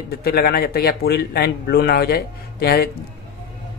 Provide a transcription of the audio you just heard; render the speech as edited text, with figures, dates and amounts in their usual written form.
जब तक लगाना जब तक यह पूरी लाइन ब्लू ना हो जाए। तो यहाँ।